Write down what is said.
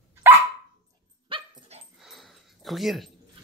Go get it.